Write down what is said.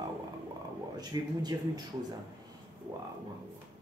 Waouh, waouh, waouh. Je vais vous dire une chose. Hein. Waouh, waouh.